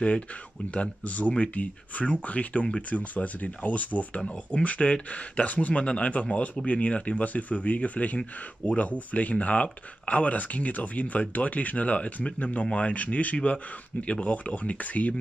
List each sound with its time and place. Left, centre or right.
0.7 s speech: left